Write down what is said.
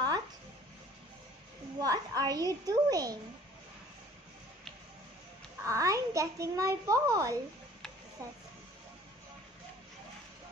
What are you doing? I'm getting my ball, said.